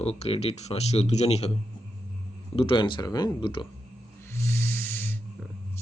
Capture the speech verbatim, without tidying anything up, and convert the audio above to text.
ও credit ফ্রাঁসিও দুজনই হবে, দুটো অ্যান্সার হবে, হ্যাঁ, দুটো।